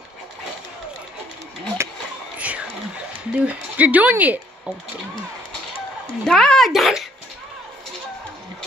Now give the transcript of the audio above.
Dude. You're doing it! Oh, dang. Die, damn it!